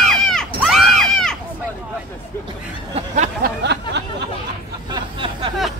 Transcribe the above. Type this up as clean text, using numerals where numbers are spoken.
Oh my God.